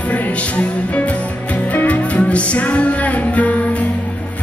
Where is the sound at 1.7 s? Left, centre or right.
Left.